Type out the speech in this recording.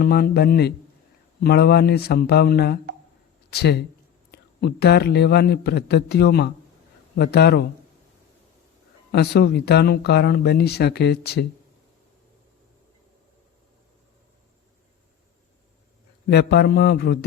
સન્માન બંને મળવાની સંભાવના છે. ઉધાર લેવાની પદ્ધતિઓમાં વધારો અસુવિધાનું કારણ બની શકે છે. વેપારમાં વૃદ્ધિ.